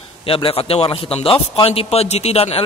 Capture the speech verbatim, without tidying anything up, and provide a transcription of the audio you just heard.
Ya, blackoutnya warna hitam doff. Kalau yang tipe G T dan L.